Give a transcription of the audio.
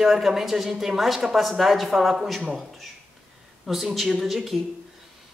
Teoricamente, a gente tem mais capacidade de falar com os mortos, no sentido de que